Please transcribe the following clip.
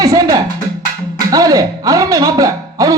சேர்ந்த நமது அருமை மாப்பிள்ள.